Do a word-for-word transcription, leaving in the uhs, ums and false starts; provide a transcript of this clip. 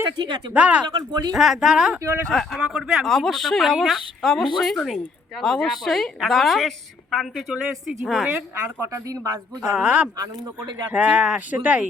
ঠিক আছে, দাঁড়া। যখন বলি হ্যাঁ, দাঁড়া। ভুল ত্রুটি হলে সব ক্ষমা করবে, আমি ঠিকমতো পারি না, অবশ্যই, অবশ্য- অবশ্যই। মুখস্থ নেই। অবশ্যই। দাঁড়া। এখন শেষ প্রান্তে চলে এসেছি জীবনের, আর কটা দিন বাঁচবো জানি না, আহ, আনন্দ করে যাচ্ছি। হ্যাঁ, সেটাই।